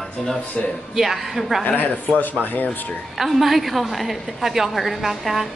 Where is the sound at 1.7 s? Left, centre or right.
Left.